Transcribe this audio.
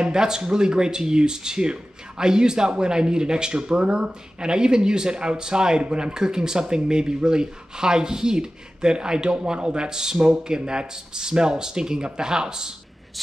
And that's really great to use too. I use that when I need an extra burner, and I even use it outside when I'm cooking something maybe really high heat that I don't want all that smoke and that smell stinking up the house.